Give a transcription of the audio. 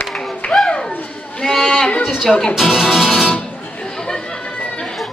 Nah, we're just joking.